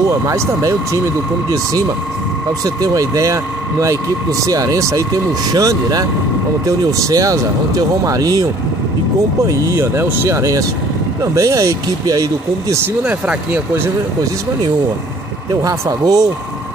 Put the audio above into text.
Mas também o time do Cume de Cima, para você ter uma ideia, na equipe do Cearense aí temos o Xande, né? Vamos ter o Nil César, vamos ter o Romarinho e companhia, né? O Cearense. Também a equipe aí do Cume de Cima não é fraquinha, coisíssima nenhuma. Tem o Rafa Gol.